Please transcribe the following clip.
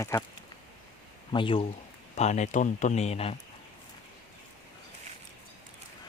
นะครับ มาอยู่ภายในต้นต้นนี้นะ